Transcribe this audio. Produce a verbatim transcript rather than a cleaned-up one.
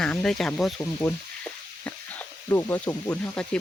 ามเด้อจ้ะบ่สมบูรณ์ ลูกบ่สมบูรณ์เฮาก็สิ